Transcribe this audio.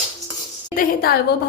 इथे हे डाळवं.